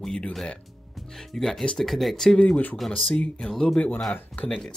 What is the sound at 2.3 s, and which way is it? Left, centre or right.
Speech, left.